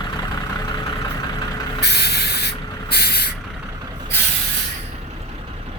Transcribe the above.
(no speech)